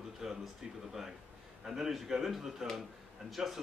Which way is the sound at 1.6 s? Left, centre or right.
Centre.